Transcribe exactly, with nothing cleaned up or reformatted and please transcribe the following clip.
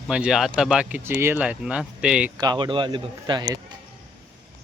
म्हणजे आता बाकीचे येल आहेत ना, ते कावडवाले भक्त आहेत.